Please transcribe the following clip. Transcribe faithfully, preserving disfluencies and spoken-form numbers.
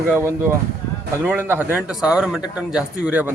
ಈಗ ಒಂದು ಹದಿನೇಳರಿಂದ ಹದಿನೆಂಟು ಸಾವಿರ ಮೆಟ್ರಿಕ್ ಟನ್ ಜಾಸ್ತಿ ಯೂರಿಯಾ ಬಂದ.